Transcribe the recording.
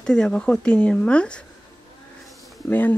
De abajo tienen más. Vean.